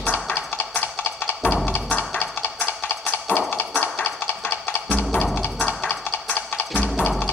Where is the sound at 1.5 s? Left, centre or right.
Left.